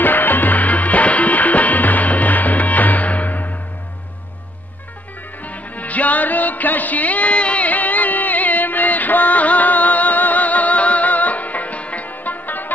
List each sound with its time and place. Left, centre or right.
0.0 s music: left
5.4 s music: left